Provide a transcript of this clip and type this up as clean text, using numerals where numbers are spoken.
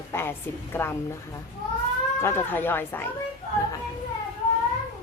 80 กรัมนะคะ ก็จะทยอยใส่นะคะ